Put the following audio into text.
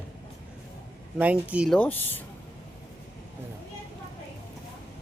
9 kilos. Ano.